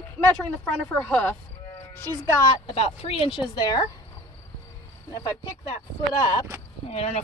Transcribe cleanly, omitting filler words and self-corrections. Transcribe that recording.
Measuring the front of her hoof, she's got about 3 inches there. And if I pick that foot up, I don't know.